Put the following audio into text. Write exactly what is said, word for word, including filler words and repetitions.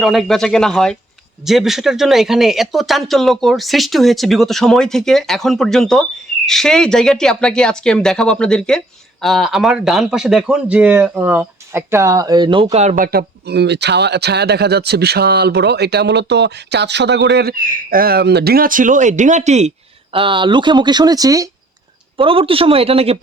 অনেক বেচা কেনা হয়। যে বিষয়টার জন্য এখানে এত চাঞ্চল্যকর সৃষ্টি হয়েছে বিগত সময় থেকে এখন পর্যন্ত, সেই জায়গাটি আপনাকে আজকে আমি দেখাবো আপনাদেরকে। আহ, আমার ডান পাশে দেখুন যে আহ, একটা আহ, নৌকার বা একটা উম, ছায়া ছায়া দেখা যাচ্ছে বিশাল বড়। এটা মূলত চাঁদ সদাগরের আহ, ডিঙা ছিল। এই ডিঙাটি আহ, লোকে মুখে শুনেছি, পরবর্তী সময় এটা নাকি।